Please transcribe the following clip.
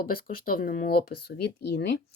По безкоштовному опису від Іни.